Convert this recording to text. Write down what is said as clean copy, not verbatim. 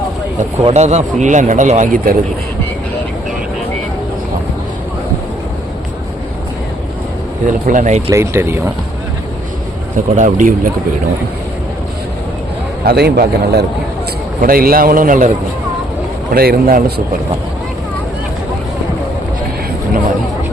இந்த கொடை தான் ஃபுல்லாக நிழல் வாங்கி தருது. இதில் ஃபுல்லாக நைட் லைட் எரியும். இந்த கொடை அப்படியே உள்ளக்க போயிடும். அதையும் பார்க்க நல்லா இருக்கும். கொடை இல்லாமலும் நல்லா இருக்கும், கொடை இருந்தாலும் சூப்பர் தான். இந்த மாதிரி.